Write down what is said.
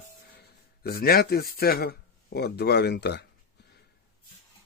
Зняти з цього от два винта.